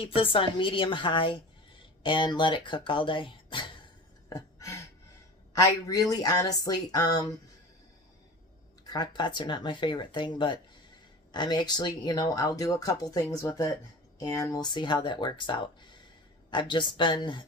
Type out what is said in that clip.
Keep this on medium high and let it cook all day. I really honestly, crockpots are not my favorite thing, but I'm actually, you know, I'll do a couple things with it and we'll see how that works out. I've just been